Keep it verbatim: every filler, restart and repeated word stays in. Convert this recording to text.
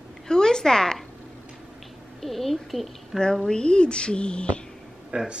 Who is that? Luigi. Luigi. That's